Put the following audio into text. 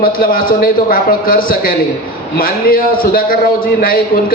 मतलब असो नहीं तो आपण कर सकेनी। माननीय सुधाकररावजी नाईक उनका।